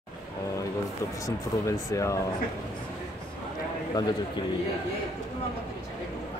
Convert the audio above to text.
이건 또 무슨 브로맨스야. 남자들끼리.